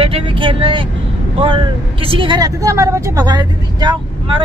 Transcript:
बैठे भी खेल रहे और किसी के घर आते थे हमारे बच्चे भगा देते थे, जाओ मारो।